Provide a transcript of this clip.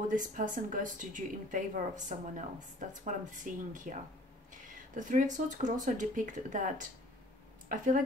Or this person ghosted you in favor of someone else. That's what I'm seeing here. The Three of Swords could also depict that I feel like